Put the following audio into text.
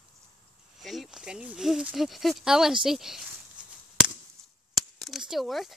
Can you move? I want to see. Does it still work?